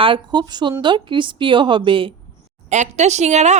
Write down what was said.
আর খুব সুন্দর ক্রিস্পিও হবে। একটা সিঙ্গারা।